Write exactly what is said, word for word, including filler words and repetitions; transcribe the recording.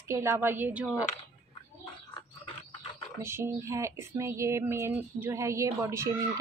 इसके अलावा ये जो मशीन है, इसमें ये मेन जो है ये बॉडी शेविंग।